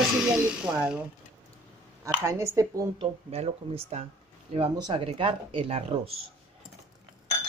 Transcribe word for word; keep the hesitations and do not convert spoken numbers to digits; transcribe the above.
Así bien licuado. Acá en este punto, véanlo cómo está, le vamos a agregar el arroz.